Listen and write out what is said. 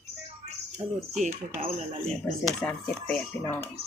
เอารถเจเขาก็เอาและละเลข เพิ่นซื้อ378พี่น้อง